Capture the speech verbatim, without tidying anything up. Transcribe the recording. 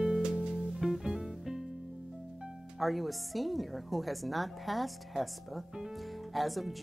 Are you a senior who has not passed HESPA as of